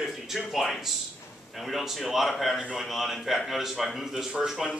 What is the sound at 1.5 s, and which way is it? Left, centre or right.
A man's voice, centre.